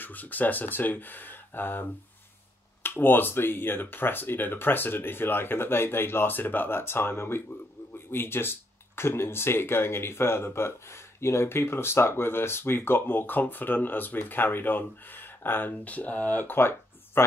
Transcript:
Successor to, was the, you know, the precedent, if you like, and that they lasted about that time, and we just couldn't even see it going any further. But, you know, people have stuck with us. We've got more confident as we've carried on, and quite